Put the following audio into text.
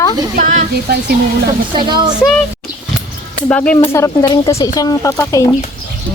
Di pa simula. Bagay, masarap na rin kasi siyang papakin.